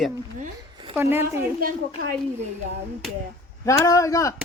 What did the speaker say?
కొన్నే. రారా ఇక.